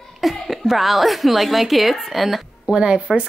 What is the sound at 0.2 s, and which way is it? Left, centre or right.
Speech, centre.